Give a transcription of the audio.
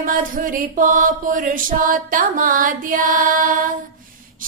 मधुरिपो पुरुषोत्तमाद्या।